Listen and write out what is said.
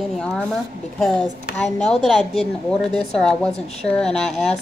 Zenniarmor, because I know that I didn't order this or I wasn't sure, and I asked